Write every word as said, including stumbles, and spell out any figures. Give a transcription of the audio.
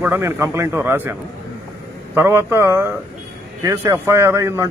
కూడా నేను కంప్లైంట్ రాశాను. తర్వాత కేసు ఎఫ్ఐఆర్ అయిందంటే.